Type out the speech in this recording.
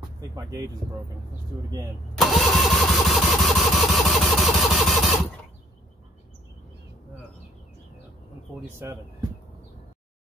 I think my gauge is broken. Let's do it again. Yeah, 147.